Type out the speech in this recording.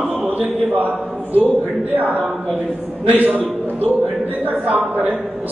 भोजन के बाद 2 घंटे आराम करें, नहीं सॉरी 2 घंटे तक काम करें।